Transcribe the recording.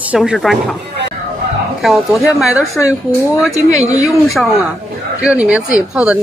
西红柿专场。看我昨天买的水壶，今天已经用上了。这个里面自己泡的。